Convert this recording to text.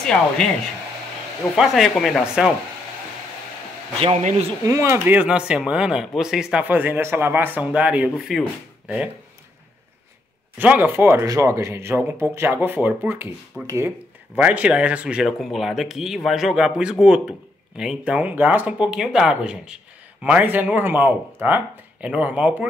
Gente, eu faço a recomendação de ao menos uma vez na semana você está fazendo essa lavação da areia do filtro, né? Joga fora? Joga, gente. Joga um pouco de água fora. Por quê? Porque vai tirar essa sujeira acumulada aqui e vai jogar pro esgoto, né? Então, gasta um pouquinho d'água, gente. Mas é normal, tá? É normal. Por